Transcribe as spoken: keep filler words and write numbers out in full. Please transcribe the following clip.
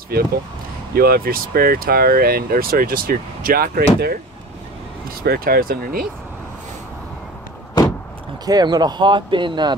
Vehicle. You'll have your spare tire and, or sorry, just your jack right there. Spare tires underneath. Okay, I'm gonna hop in uh,